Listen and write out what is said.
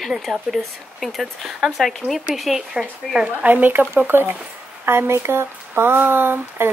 To help produce ringtones. I'm sorry, can we appreciate her eye makeup real quick? Oh. Eye makeup, bomb. And